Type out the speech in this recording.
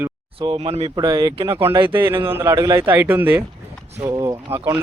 So మనం ఇప్పుడు ఎక్కిన కొండ అయితే 800 అడుగులు అయితే హైట్ ఉంది. సో ఆ కొండ.